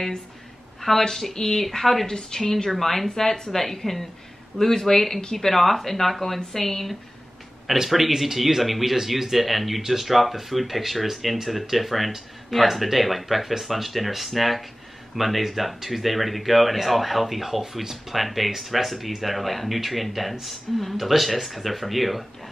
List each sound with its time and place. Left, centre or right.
0.7 s a sound: centre
1.0 s speech: centre
2.7 s speech: centre
7.6 s speech: centre